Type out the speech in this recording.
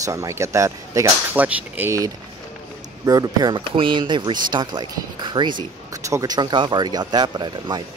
So I might get that. They got Clutch Aid, Road Repair McQueen. They've restocked like crazy. Toga Trunkov, already got that, but I might.